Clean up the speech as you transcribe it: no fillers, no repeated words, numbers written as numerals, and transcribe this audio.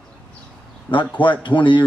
Not quite 20 years.